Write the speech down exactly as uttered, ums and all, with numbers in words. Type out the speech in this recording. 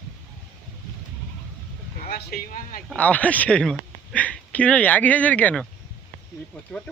আবার সেই মাছ নাকি? আবার সেই মাছ। কি রে, একই সাইজের কেন?